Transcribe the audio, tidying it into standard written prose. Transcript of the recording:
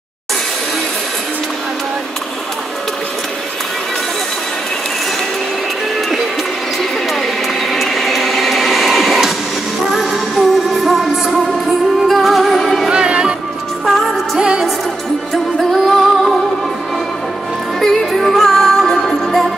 Smoking gun. Try to tell us that we don't belong. Creeping round a bit.